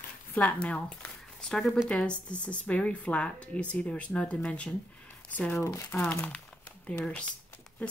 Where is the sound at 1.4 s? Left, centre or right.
Centre.